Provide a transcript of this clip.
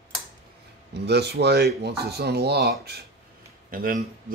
And this way, once it's unlocked, and then